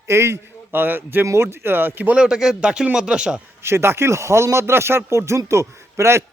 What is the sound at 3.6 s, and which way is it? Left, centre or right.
Speech, right.